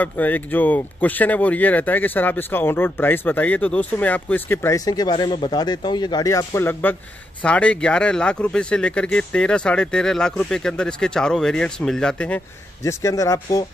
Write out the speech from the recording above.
एक जो क्वेश्चन है वो ये रहता है कि सर आप इसका on road price बताइए। तो दोस्तों मैं आपको इसके प्राइसिंग के बारे में बता देता हूँ। ये गाड़ी आपको लगभग 11.5 लाख रुपए से लेकर के 13-13.5 लाख रुपए के अंदर इसके चारों वेरिएंट्स मिल जाते हैं, जिसके अंदर आपको